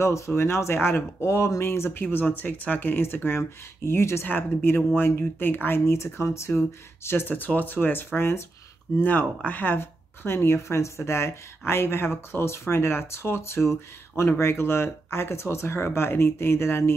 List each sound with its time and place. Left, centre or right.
0.3 s speech: left
3.3 s speech: left
7.2 s speech: left